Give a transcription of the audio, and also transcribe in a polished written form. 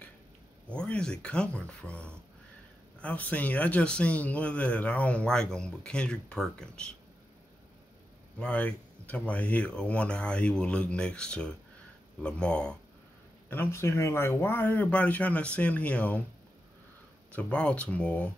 Where is it coming from? I just seen, what is that? I don't like him, but Kendrick Perkins. Like, talking about he, I wonder how he would look next to Lamar. And I'm sitting here like, why everybody trying to send him to Baltimore?